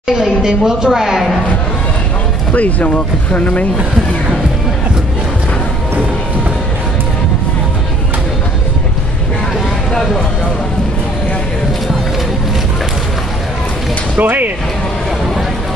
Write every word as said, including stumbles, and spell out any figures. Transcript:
Then we'll drag. Please don't walk in front of me. Go ahead.